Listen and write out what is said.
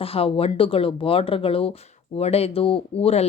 ಒಡ್ಡುಗಳು, ಬಾರ್ಡ್ರ್ಗಳು ಒಡೆದು ಊರಲ್ಲಿ.